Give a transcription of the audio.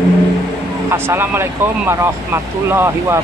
Assalamualaikum warahmatullahi.